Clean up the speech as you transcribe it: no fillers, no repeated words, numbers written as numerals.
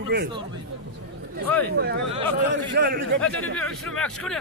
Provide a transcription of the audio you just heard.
هاي هذا اللي يبيعوا يشروا معاك شكون؟